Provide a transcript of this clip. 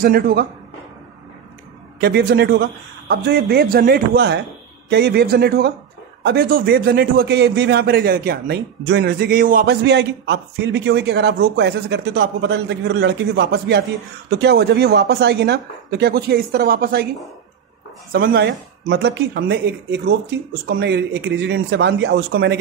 Generate होगा, क्या wave generate होगा? अब जो ये वेव जनरेट हुआ है, क्या ये वेव जनरेट होगा? अब ये जो वेव जनरेट हुआ, क्या ये वेव यहाँ पे रह जाएगा क्या? नहीं, जो एनर्जी गई है वो वापस भी आएगी। आप फील भी किए होंगे कि अगर आप रोप को ऐसे ऐसे करते हो तो आपको पता चलता है कि फिर लड़की भी वापस भी आती है। तो क्या हुआ, जब ये वापस आएगी ना तो क्या कुछ ये इस तरह वापस आएगी? समझ में आया? मतलब कि हमने एक रोप थी, उसको हमने एक रिजिड एंड से बांध दिया और उसको मैंने।